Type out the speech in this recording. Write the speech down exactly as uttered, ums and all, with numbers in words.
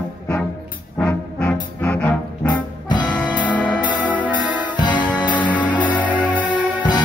(no speech)